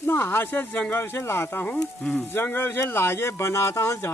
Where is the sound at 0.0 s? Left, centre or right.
Left.